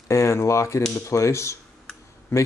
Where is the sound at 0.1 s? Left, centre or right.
Left.